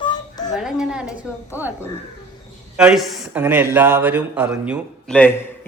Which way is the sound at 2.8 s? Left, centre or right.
Centre.